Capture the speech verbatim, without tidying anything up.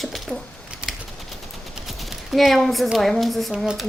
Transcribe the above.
Po... Nie, ja mam zeza, ja mam zeza na to.